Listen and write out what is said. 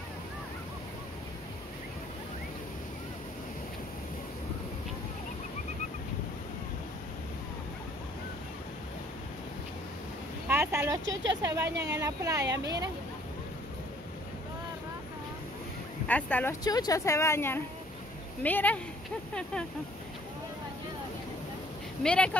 Hasta los chuchos se bañan en la playa, miren. Hasta los chuchos se bañan. Miren. Miren.